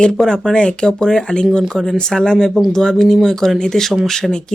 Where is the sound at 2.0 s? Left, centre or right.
Centre.